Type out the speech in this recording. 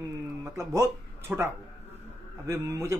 मतलब बहुत छोटा हूँ। अभी मुझे।